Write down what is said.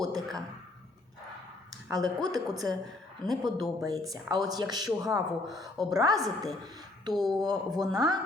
Котика. Але котику це не подобається. А от якщо гаву образити, то вона